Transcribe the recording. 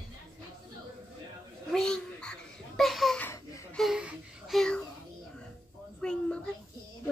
Ring my bell. Ring my bell.